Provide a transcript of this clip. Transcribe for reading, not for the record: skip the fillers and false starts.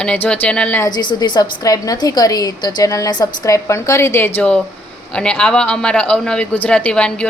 અને જો ચેનલને હજી સુધી સબસ્ક્રાઈબ નથી કરી તો ચેનલને સબસ્ક્રાઈબ પણ કરી દેજો અને આવા અમારા અવનવી ગુજરાતી વાનગીઓ.